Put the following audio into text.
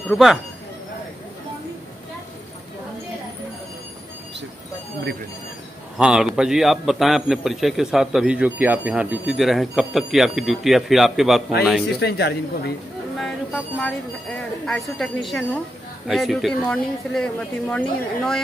रूपा। हाँ रूपा जी, आप बताएं अपने परिचय के साथ अभी जो कि आप यहाँ ड्यूटी दे रहे हैं, कब तक की आपकी ड्यूटी है, फिर आपके बाद कौन आएंगे? Sister in charge इनको भी। मैं रूपा कुमारी आईसीयू टेक्नीशियन हूँ। मैं ड्यूटी मॉर्निंग से ले मॉर्निंग 9।